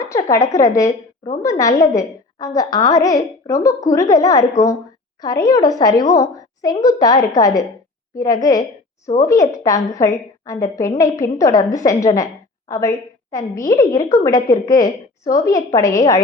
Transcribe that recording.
ஆற்றை கடக்கிறது ரொம்ப நல்லது. அங்கே ஆறு ரொம்ப குறுகலாக இருக்கும். கரையோட சரிவும் செங்குத்தா இருக்காது. பிறகு சோவியத் டாங்குகள் அந்த பெண்ணை பின்தொடர்ந்து சென்றன. அவள் தன் வீடு இருக்கும் இடத்திற்கு சோவியத் படையை